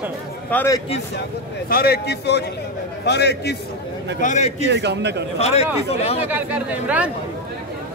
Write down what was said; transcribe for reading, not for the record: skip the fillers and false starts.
2150, 2150 जी, 2150, 2150, 2150। Imran.